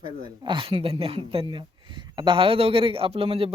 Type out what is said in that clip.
फायदा झाला. धन्यवाद, धन्यवाद. आता हळद वगैरे आपलं म्हणजे.